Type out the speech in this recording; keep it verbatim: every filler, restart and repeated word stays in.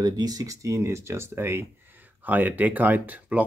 The D sixteen is just a higher deck height block.